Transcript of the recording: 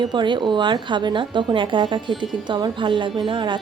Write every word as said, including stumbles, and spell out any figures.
পড়ে ও আর খাবে না, তখন একা একা খেতে কিন্তু আমার ভাল লাগবে না। আর।